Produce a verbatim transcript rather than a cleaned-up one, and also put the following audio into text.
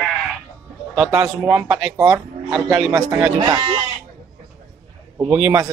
Total semua empat ekor, harga lima setengah juta. Hubungi Mas.